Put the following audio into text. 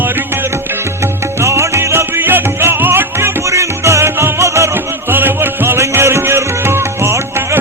அறிஞர், நானிலவியக்க ஆட்சி புரிந்த நமதரும் தலைவர் கலைஞர். பாட்டுகள்.